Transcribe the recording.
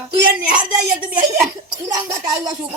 તું યાર નિહાર જા યાર, તું બેહી જા. તું ના અંગાત આવ્યું આ છોકરો.